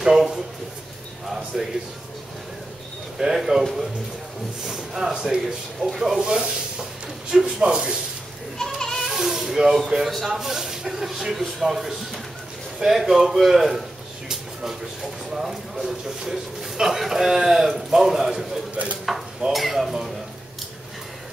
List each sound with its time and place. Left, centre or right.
0.0 s a sound: centre
3.2 s speech: centre
4.6 s speech: centre
6.3 s a sound: centre
8.5 s children playing: centre
9.1 s cat: centre
9.9 s speech: centre